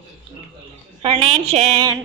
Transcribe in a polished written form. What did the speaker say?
Renation.